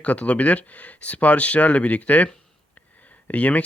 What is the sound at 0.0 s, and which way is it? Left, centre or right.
Speech, left.